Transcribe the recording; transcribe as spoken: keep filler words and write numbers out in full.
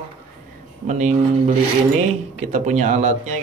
Mending beli ini, kita punya alatnya.